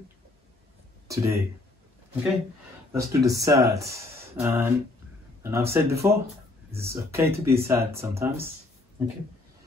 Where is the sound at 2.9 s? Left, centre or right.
Centre.